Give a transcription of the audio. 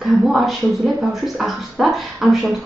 გამო არ შეუძლია ბავშვის აღზრდა. ამ შემთხვევაში.